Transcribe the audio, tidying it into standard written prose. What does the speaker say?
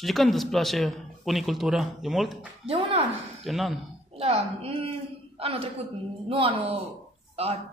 Și de când îți place cunicultura? De mult? De un an. De un an. Da, anul trecut, nu anul.